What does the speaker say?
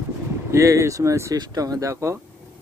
ये इसमें सिस्टम है देखो।